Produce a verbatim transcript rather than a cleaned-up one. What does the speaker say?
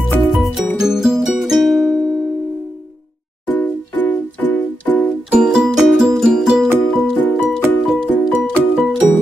(no speech)